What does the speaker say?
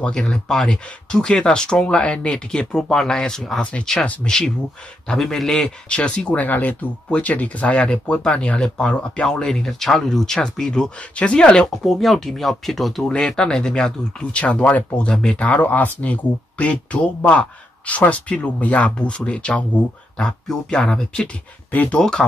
သွားခဲ့တယ်လည်းပါတယ်။ 2K သာ strong line နဲ့တကယ် proper line ဆိုရင် Arsenal chance မရှိဘူး။ဒါပေမဲ့လည်း Chelsea ကိုယ်တိုင်ကလည်းသူပွဲချက်တွေကစားရတဲ့ပွဲပတ်နေရလဲပါတော့အပြောင်းလဲနေတဲ့တခြားလူတွေကို chance ပေးလို့ Chelsea ကလည်းအပေါ်မြောက်ဒီမြောက်ဖြစ်တော့သူလည်းတတ်နိုင်သမျှသူလူချန်သွားတဲ့ပုံစံပဲ။ဒါကတော့ Arsenal ကိုဘယ်တော့မှ trust ဖြစ်လို့မရဘူးဆိုတဲ့အကြောင်းကိုဒါပြောပြတာပဲဖြစ်တယ်။ဘယ်တော့ခါ